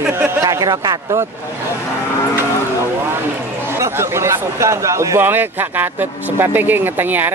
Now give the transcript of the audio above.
Gak kira katut. Wonge gak katut sebab iki ngetengi arek.